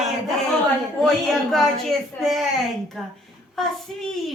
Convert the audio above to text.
Ой, яка чистенька, а свіжа.